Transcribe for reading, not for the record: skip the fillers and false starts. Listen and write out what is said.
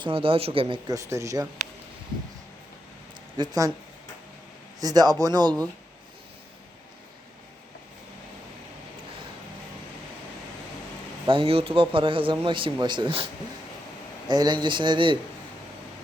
Sonra daha çok emek göstereceğim. Lütfen siz de abone olun. Ben YouTube'a para kazanmak için başladım. Eğlencesine değil.